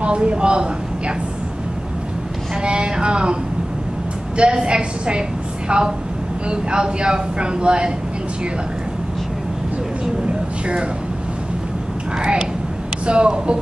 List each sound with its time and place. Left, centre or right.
0.0 s speech: right
2.6 s speech: right
4.4 s speech: right
10.2 s a sound: right
12.2 s speech: right